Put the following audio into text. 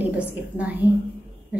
बस इतना ही।